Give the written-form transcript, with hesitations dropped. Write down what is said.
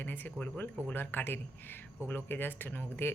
এনেছে গোল গোল, ওগুলো আর কাটেনি, ওগুলোকে জাস্ট নখ দিয়ে।